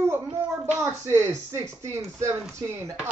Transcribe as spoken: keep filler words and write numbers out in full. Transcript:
More boxes, sixteen seventeen.